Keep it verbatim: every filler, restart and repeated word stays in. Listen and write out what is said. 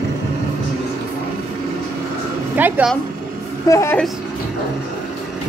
Kijk dan. Huis.